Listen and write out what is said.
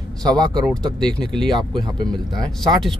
1.25 करोड़ तक देखने के लिए आपको यहाँ पे मिलता है। 60।